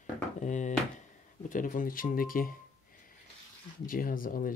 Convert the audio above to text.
Bu telefonun içindeki cihazı alacağım.